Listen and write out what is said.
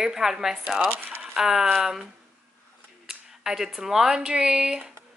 Very proud of myself. I did some laundry.